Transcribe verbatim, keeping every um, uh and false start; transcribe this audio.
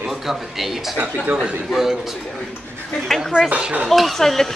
Woke up at eight. Worked. And Chris also looking.